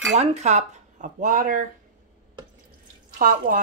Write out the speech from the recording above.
1 cup of water, hot water.